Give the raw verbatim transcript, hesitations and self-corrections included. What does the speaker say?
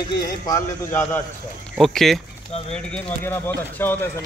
कि यहीं पाल ले तो ज़्यादा अच्छा है। ओके। इसका वेट गेन वगैरह बहुत अच्छा होता है।